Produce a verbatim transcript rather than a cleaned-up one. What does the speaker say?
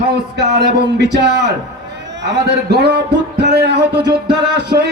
সংস্কার এবং বিচার। আমাদের গণ অভ্যুত্থানে আহত যোদ্ধারা শহীদ।